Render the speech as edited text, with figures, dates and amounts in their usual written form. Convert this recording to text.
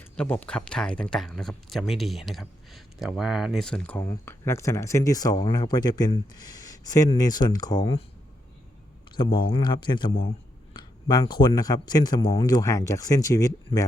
ระบบขับถ่ายต่างๆนะครับ จะไม่ดีนะครับ แต่ว่าในส่วนของลักษณะเส้นที่2นะครับก็จะเป็น เส้นในส่วนของ สมองนะครับ เส้นสมอง บางคนนะครับ เส้นสมองอยู่ห่างจากเส้นชีวิตแบบ